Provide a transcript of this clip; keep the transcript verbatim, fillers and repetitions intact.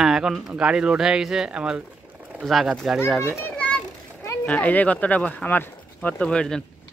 হ্যাঁ, এখন গাড়ি লোড হয়ে গেছে, আমার জাগাত গাড়ি যাবে। হ্যাঁ, এই যে গর্তটা আমার গর্ত ভরে দেন।